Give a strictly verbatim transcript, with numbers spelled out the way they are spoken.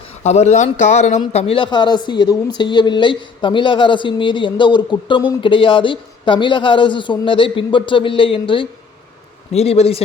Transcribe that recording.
அவர்தான் காரணம். தமிழக அரசு எதுவும் செய்யவில்லை. தமிழக அரசின் மீது எந்த ஒரு குற்றமும் கிடையாது. தமிழக அரசு சொன்னதை பின்பற்றவில்லை என்று நீதிபதி.